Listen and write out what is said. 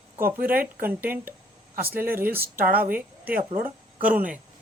Copyright content असलेले reels टाळावे, ते अपलोड करू नये.